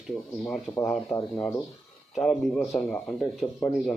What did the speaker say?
మార్చి 16 తారీఖు నాడు చాలా బీభత్సంగా, అంటే చెప్పని విధంగా.